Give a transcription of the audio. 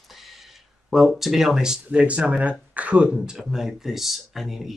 Well, to be honest, the examiner couldn't have made this any